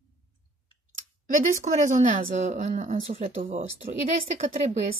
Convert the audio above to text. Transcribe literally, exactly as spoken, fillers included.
Vedeți cum rezonează în, în sufletul vostru. Ideea este că trebuie.